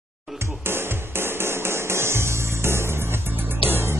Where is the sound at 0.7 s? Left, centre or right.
Right.